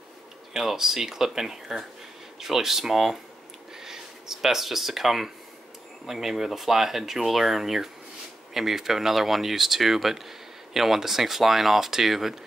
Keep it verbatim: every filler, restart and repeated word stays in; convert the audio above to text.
You got a little C-clip in here. It's really small. It's best just to come like maybe with a flathead jeweler, and you're maybe if you have another one to use too, but you don't want this thing flying off too. But